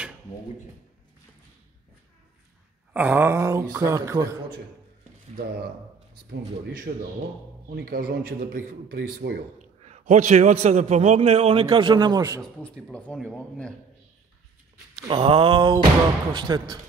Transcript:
Moguće. Au, I sad kad kako. sve hoće da sponzoriše, da ovo, oni kažu on će da prisvoji ovo. Hoće i oca da pomogne, oni kažu ne može. Da spusti plafon i ovo, ne. Au, kako štetu.